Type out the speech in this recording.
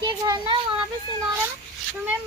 के घर ना वहाँ पे सिनौरा में, तो मैं।